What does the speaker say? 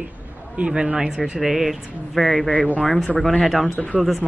Even nicer today. It's very, very warm, so we're going to head down to the pool this morning.